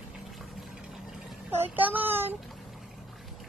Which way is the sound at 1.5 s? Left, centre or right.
Right.